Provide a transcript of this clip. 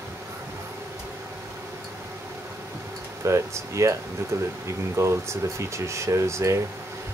But yeah, look at it. You can go to the featured shows there.